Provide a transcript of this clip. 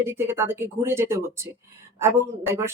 সেদিক থেকে তাদেরকে ঘুরে যেতে হচ্ছে এবং।